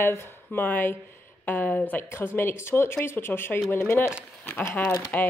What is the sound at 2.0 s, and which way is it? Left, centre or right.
A woman's voice, left.